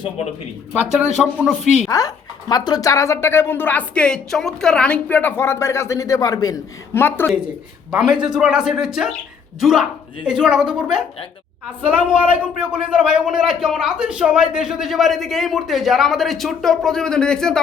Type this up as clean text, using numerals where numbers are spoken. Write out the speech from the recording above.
সম্পূর্ণ ফ্রি। বাচ্চাটা সম্পূর্ণ ফ্রি। হ্যাঁ, মাত্র 4000 টাকায় বন্ধুরা আজকে এই চমৎকার রানিং পেয়ারটা ফরহাদ ভাইয়ের কাছে নিতে পারবেন। মাত্র এই যে বামে যে জোড়াটা আছে এটা হচ্ছে জোড়া, এই জোড়াটা কত পড়বে? একদম। আসসালামু আলাইকুম প্রিয় কলিজার ভাই বোনেরা, কেমন আছেন সবাই? দেশ ও দেশের বাইরে থেকে এই মুহূর্তে যারা আমাদের এই ছোট্ট প্রতিবেদন দেখছেন।